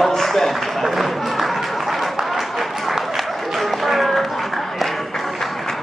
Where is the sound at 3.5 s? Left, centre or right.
Centre.